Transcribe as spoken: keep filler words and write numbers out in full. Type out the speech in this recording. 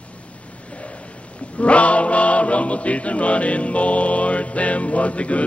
Rah, rah, rumble seats and running boards, them was the good.